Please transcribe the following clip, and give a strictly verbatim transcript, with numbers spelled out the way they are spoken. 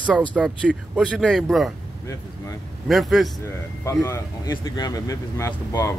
South Stop Chief. What's your name, bro? Memphis, man. Memphis? Yeah. Follow me on Instagram at Memphis Master Barber.